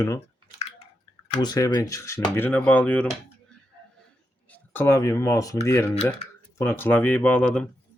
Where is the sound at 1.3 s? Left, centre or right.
Centre.